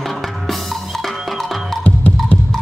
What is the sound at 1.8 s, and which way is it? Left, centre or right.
Music, left.